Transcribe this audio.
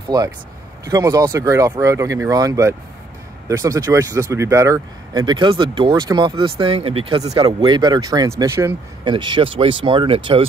Flex. Tacoma's also great off-road, don't get me wrong, but there's some situations this would be better. And because the doors come off of this thing, and because it's got a way better transmission and it shifts way smarter and it tows